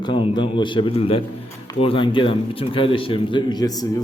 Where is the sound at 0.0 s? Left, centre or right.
Left.